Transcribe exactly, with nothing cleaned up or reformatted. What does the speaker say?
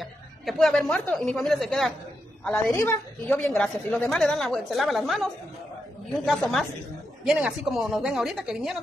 Que pude haber muerto y mi familia se queda a la deriva y yo bien, gracias. Y los demás le dan la, se lavan las manos y un caso más. Vienen así como nos ven ahorita que vinieron.